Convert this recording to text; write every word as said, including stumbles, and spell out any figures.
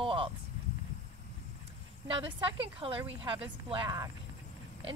Gold. Now the second color we have is black. And